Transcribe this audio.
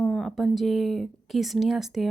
आपण जे किसणी असते.